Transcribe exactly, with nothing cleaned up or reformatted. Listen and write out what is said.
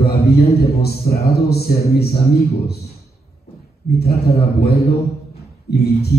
Habían demostrado ser mis amigos. Mi tatarabuelo y mi tío.